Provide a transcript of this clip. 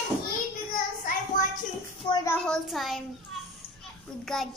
Eat because I'm watching for the whole time with God.